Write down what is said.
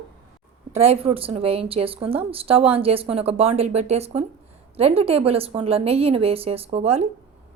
Dry ఫ్రూట్స్ను వేయించేసుకుందాం. Stove on చేసుకొని ఒక బాండిల్ పెట్టేసుకొని 2 టేబుల్ స్పూన్ల నెయ్యిని వేసేసుకోవాలి.